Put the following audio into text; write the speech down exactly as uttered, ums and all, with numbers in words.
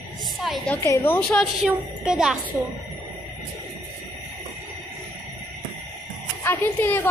Saída, ok. Vamos só assistir um pedaço. Aqui tem negócio.